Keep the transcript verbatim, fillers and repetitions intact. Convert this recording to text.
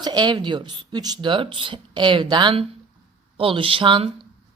Ev diyoruz. üç dört evden oluşan.